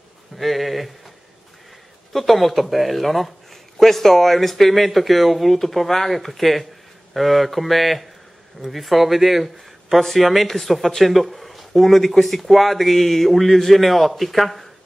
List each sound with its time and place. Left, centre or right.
0.4 s speech: centre
2.1 s speech: centre